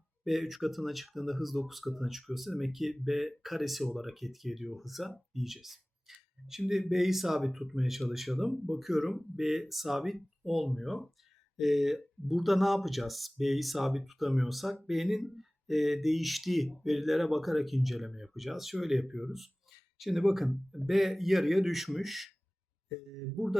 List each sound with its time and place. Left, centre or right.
0.3 s speech: centre